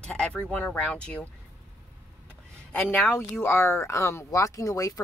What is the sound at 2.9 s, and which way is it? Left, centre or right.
A woman's voice, left.